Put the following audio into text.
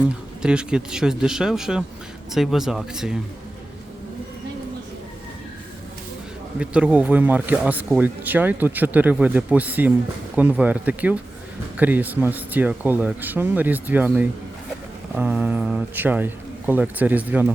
Трішки щось дешевше, цей без акції. Від торгової марки Аскольд чай. Тут 4 види по 7 конвертиків. Christmas Tea Collection, різдвяний чай, колекція різдвяного.